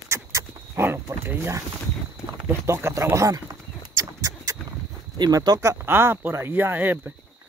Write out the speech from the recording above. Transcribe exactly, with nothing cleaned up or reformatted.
Bueno, porque ya nos toca trabajar. Y me toca, ah, por ahí ya es.